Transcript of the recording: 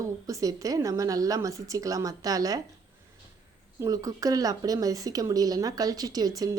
உப்பு சேர்த்து நம்ம நல்லா மசிச்சுக்கலாம் மத்தால். உங்களுக்கு குக்கரில் அப்படியே மசிக்க முடியலன்னா கல்ச்சட்டி வச்சுருந்து.